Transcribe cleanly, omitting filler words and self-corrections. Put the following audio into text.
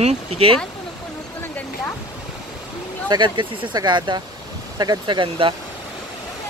Sige. Saan punong-puno to ng ganda? Sagad kasi sa Sagada. Sagad sa ganda.